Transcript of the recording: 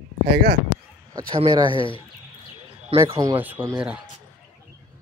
खाएगा? अच्छा मेरा है, मैं खाऊंगा इसको, मेरा।